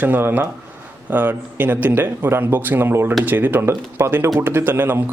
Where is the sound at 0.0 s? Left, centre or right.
Right.